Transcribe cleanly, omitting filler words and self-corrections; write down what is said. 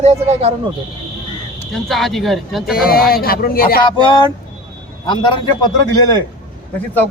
द्यायचं काय कारण होतं? त्यांचा अधिकार आहे, त्यांचा ते घाबरून गेले. आता आपण आमदारांचे पत्र दिलेलं आहे, त्याची.